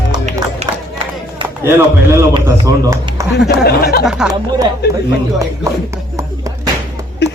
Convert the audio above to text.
ಏನಪ್ಪ, ಎಲ್ಲೆಲ್ಲ ಬರ್ತಾ ಸೌಂಡು?